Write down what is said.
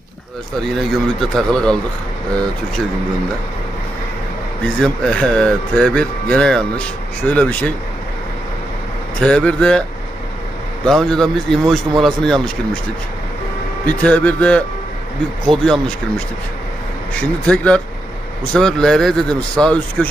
Arkadaşlar, yine gümrükte takılı kaldık. Türkiye gümrüğünde. Bizim T1 gene yanlış. Şöyle bir şey. T1'de daha önceden biz invoice numarasını yanlış girmiştik. Bir T1'de bir kodu yanlış girmiştik. Şimdi tekrar bu sefer LR dediğimiz sağ üst köşe.